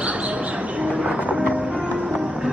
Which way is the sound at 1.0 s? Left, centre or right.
Right.